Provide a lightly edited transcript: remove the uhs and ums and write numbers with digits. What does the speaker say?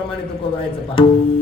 प्रमाणे तुकोबारायचं पहा.